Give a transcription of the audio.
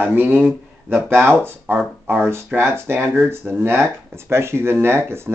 Meaning the bouts are Strat standards. The neck, especially the neck, it's